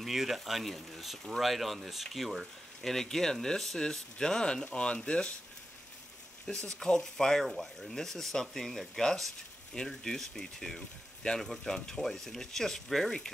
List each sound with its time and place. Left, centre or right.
0.0 s speech: centre
6.5 s speech: centre